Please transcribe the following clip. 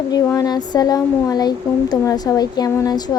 Everyone, আসসালামু আলাইকুম। তোমরা সবাই কেমন আছো?